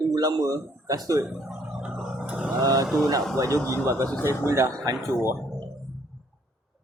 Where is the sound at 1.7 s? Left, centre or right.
Centre.